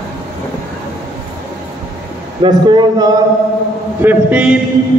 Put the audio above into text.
The scores are 15.